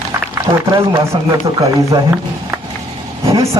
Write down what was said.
पोतराज महासंघाचं काळीज आहे. हे.